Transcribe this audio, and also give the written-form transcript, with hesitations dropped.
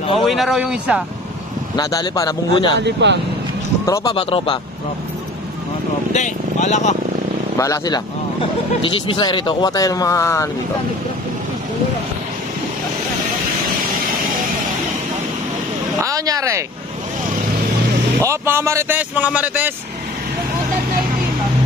Pauwi na raw yung isa. Nadali pa, nabunggo niya. Nadali pa. Tropa ba, tropa? Tropa. Mga tropa. Hindi, bahala ka. Bahala sila. Chichismis tayo rito. Kuha tayo ng mga ano dito. Ano nangyari? Oh, mga marites, mga marites.